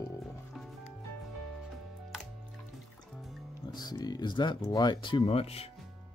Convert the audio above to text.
Let's see, is that light too much?